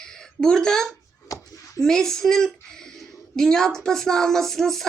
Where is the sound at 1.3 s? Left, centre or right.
Left.